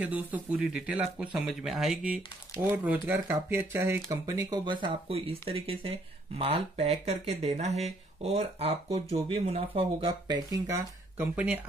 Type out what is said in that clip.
दोस्तों पूरी डिटेल आपको समझ में आएगी और रोजगार काफी अच्छा है। कंपनी को बस आपको इस तरीके से माल पैक करके देना है और आपको जो भी मुनाफा होगा पैकिंग का कंपनी।